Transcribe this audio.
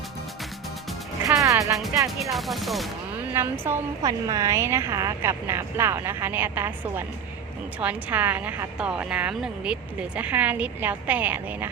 ค่ะหลังจากที่เราผสมน้ำส้มควันไม้นะคะ กับน้ำเปล่านะคะ ในอัตราส่วน 1 ช้อนชานะคะ ต่อน้ำ1ลิตร หรือจะ 5 ลิตรแล้วแต่เลยนะคะ